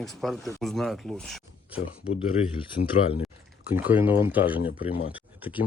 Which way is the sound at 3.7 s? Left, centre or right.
Centre.